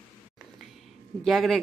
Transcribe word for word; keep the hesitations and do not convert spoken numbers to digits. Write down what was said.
Ya agregué.